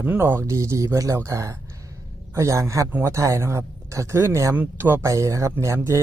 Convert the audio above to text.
มันออกดีๆเบิดแล้วก็ เอายางหัดหัวท้ายเนาะครับก็คือแหนมทั่วไปนะครับแหนมที่